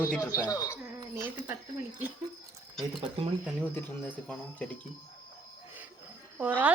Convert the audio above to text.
ஊற்றிட்டு இருப்பேன். நேற்று 10 மணிக்கு. நேற்று 10 மணிக்கு தண்ணி ஊற்றிட்டு இருந்தேன் சிப்பானம் செடிக்கு. ஒரு ஆள்.